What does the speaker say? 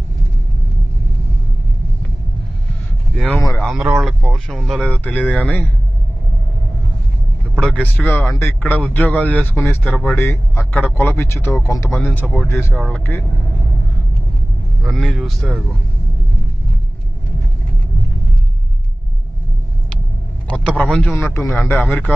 ఏమో మరి ఆంధ్ర వాళ్ళకి పౌరుషం ఉందో లేదో తెలియదు కానీ ఎప్పుడో గెస్ట్గా అంటే ఇక్కడ ఉద్యోగాలు చేసుకుని స్థిరపడి అక్కడ కులపిచ్చితో కొంతమందిని సపోర్ట్ చేసే వాళ్ళకి ఇవన్నీ చూస్తే కొత్త ప్రపంచం ఉన్నట్టుంది. అంటే అమెరికా.